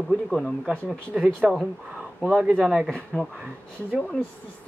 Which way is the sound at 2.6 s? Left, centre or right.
Centre.